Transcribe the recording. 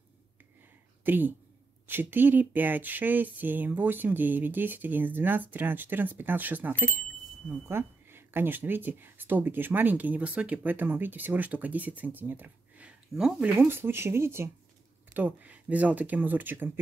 3, 4, 5, 6, 7, 8, 9, 10, 11, 12, 13, 14, 15, 16. Ну-ка. Конечно, видите, столбики же маленькие, невысокие, поэтому, видите, всего лишь только 10 сантиметров. Но в любом случае, видите, кто вязал таким узорчиком,